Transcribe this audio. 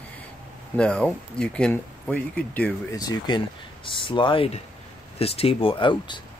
Now, what you could do is you can slide this table out.